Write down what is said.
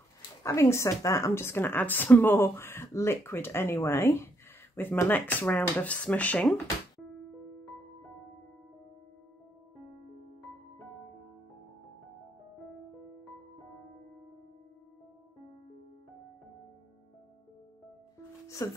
Having said that, I'm just going to add some more liquid anyway with my next round of smushing. So